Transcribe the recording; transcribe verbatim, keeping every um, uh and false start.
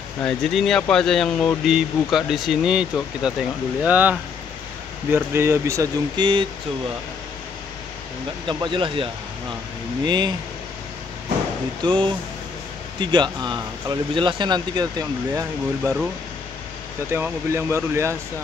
Nah, jadi ini apa aja yang mau dibuka di sini? Coba kita tengok dulu ya. Biar dia bisa jungkit, coba. Enggak tampak jelas ya. Nah, ini itu tiga. Nah, kalau lebih jelasnya nanti kita tengok dulu ya, mobil baru. Kita tengok mobil yang baru ya.